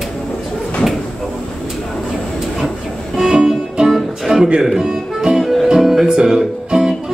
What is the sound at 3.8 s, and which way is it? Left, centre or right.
Music, centre.